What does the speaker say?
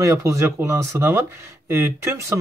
Yapılacak olan sınavın tüm sınav.